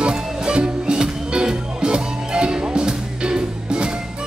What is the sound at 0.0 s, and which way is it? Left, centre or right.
Music, right.